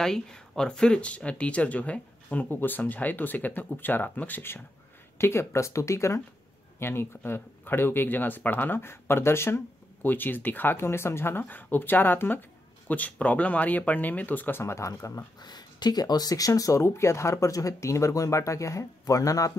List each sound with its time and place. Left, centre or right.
0.0 s speech: centre; by 14.6 s left
14.6 s speech: left
15.4 s speech: left